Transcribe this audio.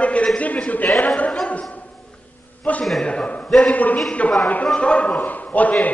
Και δεν ξύπνησε ούτε ένας στρατιώτης. Πώς είναι δυνατόν; Δεν δημιουργήθηκε ο παραμικρός θόρυβος ότι